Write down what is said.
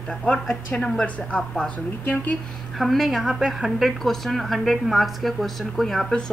और अच्छे नंबर से आप पास होंगे, क्योंकि हमने यहाँ पे 100 मार्क्स के क्वेश्चन को यहाँ पे।